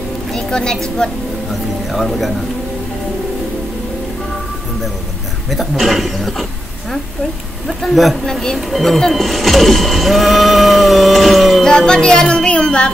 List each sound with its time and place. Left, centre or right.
0.3 s a woman's voice: centre
1.9 s speech: centre
5.5 s speech: centre
7.6 s speech: centre
8.3 s speech: centre
11.6 s music: centre
12.6 s speech: centre